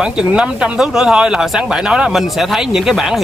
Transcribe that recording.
Khoảng chừng 500 thước nữa thôi là hồi sáng bạn nói đó, mình sẽ thấy những cái bảng.